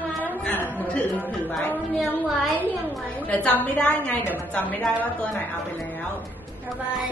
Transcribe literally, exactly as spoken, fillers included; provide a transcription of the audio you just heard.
อ่ะหนูถือหนูถือไว้ เลี้ยงไว้เลี้ยงไว้ เดี๋ยวจำไม่ได้ไง เดี๋ยวมันจำไม่ได้ว่าตัวไหนเอาไปแล้ว บ๊ายบาย。